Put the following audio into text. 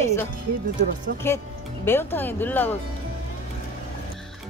있어. 게도 들었어? 게 매운탕에 넣으려고.